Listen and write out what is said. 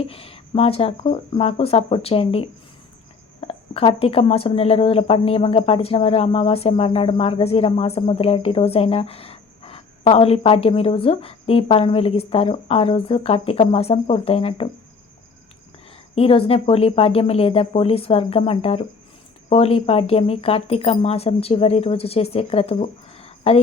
మాకు సపోర్ట్ చేయండి. కార్తీక మాసం నెల రోజుల పాటు నియమంగా పాటించిన వారు అమావాస్య మర్నాడు మార్గశిర మాసం మొదలటి రోజైన పోలిపాడ్యమి రోజు దీపాలను వెలిగిస్తారు. ఆ రోజు కార్తీక మాసం పూర్తయినట్టు. ఈ రోజునే పోలి పాడ్యమి లేదా పోలి స్వర్గం అంటారు. పోలి పాడ్యమి కార్తీక మాసం చివరి రోజు చేసే క్రతువు. అది.